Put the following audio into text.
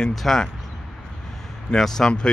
Intact. Now some people